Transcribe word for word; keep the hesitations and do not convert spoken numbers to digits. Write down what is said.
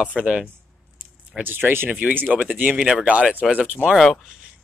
For the registration a few weeks ago, but the D M V never got it. So as of tomorrow,